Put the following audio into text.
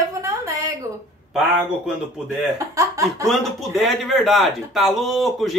Não nego. Pago quando puder. E quando puder de verdade. Tá louco, gente?